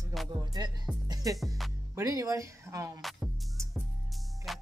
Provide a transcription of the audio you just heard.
We're gonna go with that. But anyway, got